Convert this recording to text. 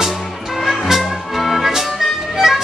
(no speech)